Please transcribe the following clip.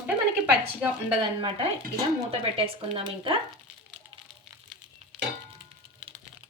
అంటే మనకి పచ్చిగా ఉండదన్నమాట. ఇలా మూత పెట్టేసుకుందాం. ఇంకా.